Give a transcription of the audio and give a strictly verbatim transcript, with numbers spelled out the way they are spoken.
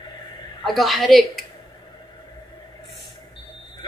I got headache.